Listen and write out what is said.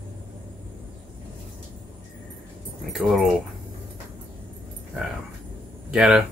Make a little Gatta.